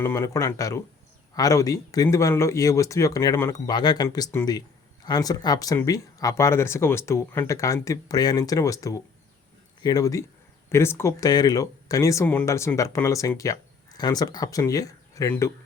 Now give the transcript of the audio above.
అని కూడా అంటారు. ఆరవది, క్రింది వానిలో ఏ వస్తువు యొక్క నీడ మనకు బాగా కనిపిస్తుంది? Answer option B అపారదర్శక వస్తువు, అంటే కాంతి ప్రయాణించిన వస్తువు. ఏడవది, పెరిస్కోప్ తయారీలో కనీసం ఉండాల్సిన దర్పణాల సంఖ్య? Answer option A 2.